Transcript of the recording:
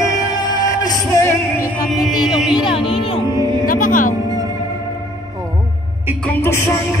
Está encendido, mira, niño. Está apagado. Y con tu sangre.